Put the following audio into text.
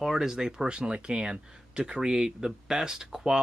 Hard as they personally can to create the best quality.